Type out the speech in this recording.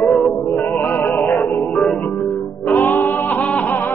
Above.